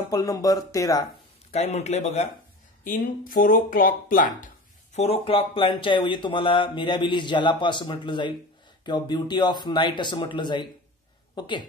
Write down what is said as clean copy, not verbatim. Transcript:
Example number 13 काय म्हटलंय बघा. In 4 o'clock plant, 4 o'clock प्लांटच्या ऐवजी तुम्हाला मिरॅबिलिस जलापा असं म्हटलं जाईल किंवा beauty of night असं म्हटलं जाईल. ओके.